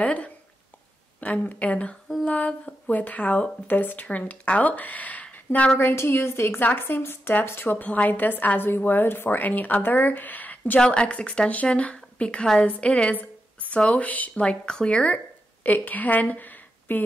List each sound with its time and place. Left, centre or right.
0.0 s a woman's voice: left
5.8 s a woman's voice: left
6.6 s a woman's voice: left
7.4 s a woman's voice: left
7.7 s a woman's voice: left
9.4 s speech: left
10.8 s speech: left
13.1 s a sound: left
13.9 s speech: left
14.3 s speech: left
15.6 s a woman's voice: left